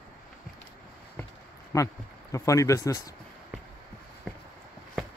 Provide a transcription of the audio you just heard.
Come on, no funny business.